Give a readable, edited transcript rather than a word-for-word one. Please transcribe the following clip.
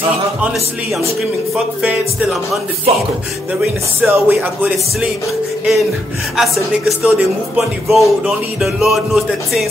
Honestly, I'm screaming fuck feds, still I'm under deep. There ain't a cell where I go to sleep in. As a nigga still they move on the road. Only the Lord knows the things.